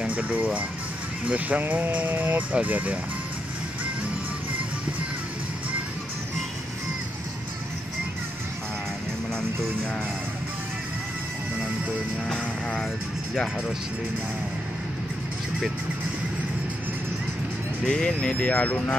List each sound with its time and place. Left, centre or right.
0.0 s speech: right
17.8 s speech: centre
18.3 s speech: left